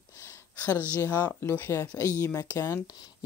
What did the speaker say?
خرجيها لوحيها في اي مكان.